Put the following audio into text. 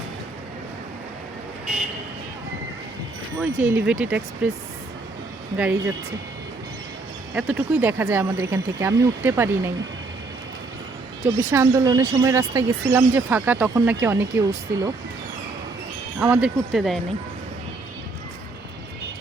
ওই যে elevated express গাড়ি যাচ্ছে, এতটুকুই দেখা যায় আমাদের এখান থেকে। আমি উঠতে পারি নাই। 24শে আন্দোলনের সময় রাস্তায় গেছিলাম যে ফাঁকা, তখন নাকি অনেকে উঠছিল, আমাদের উঠতে দেয় নাই।